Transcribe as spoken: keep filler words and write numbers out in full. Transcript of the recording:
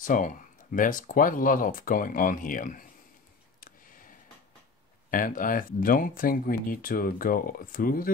So there's quite a lot of going on here. And I don't think we need to go through